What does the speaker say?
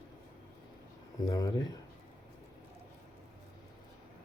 இந்த மாதிரி.